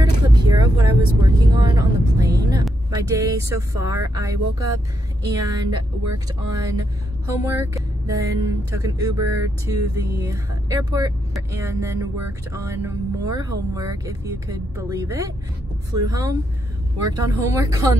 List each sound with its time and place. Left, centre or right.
0.0 s vehicle: centre
5.2 s speech: centre